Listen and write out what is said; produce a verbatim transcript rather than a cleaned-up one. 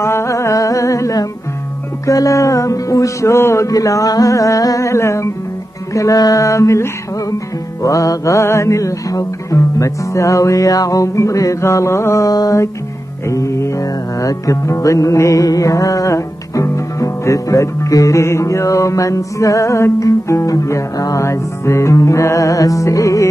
العالم وكلام وشوق العالم، كلام الحب وأغاني الحب ما تساوي يا عمري غلاك. إياك تظني إياك تفكري يوم أنساك يا أعز الناس.